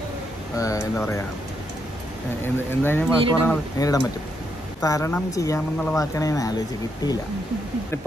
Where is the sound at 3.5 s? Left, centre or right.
Centre.